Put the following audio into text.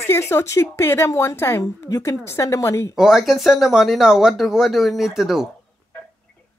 Here so cheap, pay them one time. You can send the money. Oh, I can send the money now. What do we need to do?